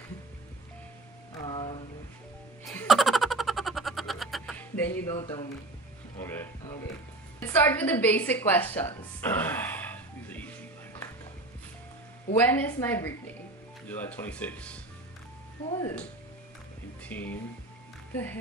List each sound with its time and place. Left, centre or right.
1.4 s music: left
2.6 s music: centre
4.9 s a woman's voice: centre
12.4 s speech: centre
17.0 s speech: centre